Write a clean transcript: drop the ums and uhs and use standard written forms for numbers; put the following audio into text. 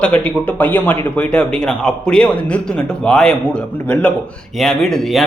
கட்டி கொட்டு பையன் மாட்டிட்டு போயிட்டு அப்படிங்கிறாங்க. அப்படியே வந்து நிறுத்துங்கன்ட்டு வாயை மூடு அப்படின்னு வெளில போ. என் வீடு இது, என்.